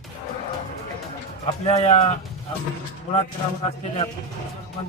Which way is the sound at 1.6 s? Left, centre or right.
Left.